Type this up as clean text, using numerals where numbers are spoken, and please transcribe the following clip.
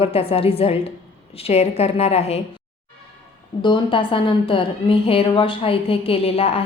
त्याचा result share करणार आहे. 2 तासानंतर मी हेअर वॉश हा इथे केलेला आहे.